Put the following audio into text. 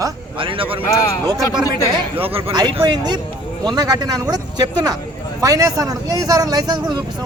All India permit. Local పర్మిటే. Local permit. అయిపోయింది, మొన్న కట్టినాను కూడా చెప్తున్నా. ఫైన్ వేస్తాను. ఏ సార్, లైసెన్స్ కూడా చూపిస్తాను.